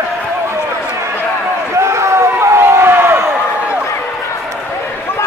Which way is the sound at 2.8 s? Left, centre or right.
Right.